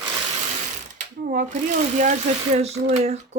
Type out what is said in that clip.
Ну, акрил в'яже теж легко.